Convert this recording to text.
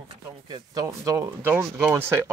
Don't go and say,